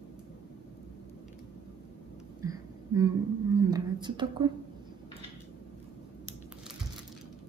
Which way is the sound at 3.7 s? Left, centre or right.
Centre.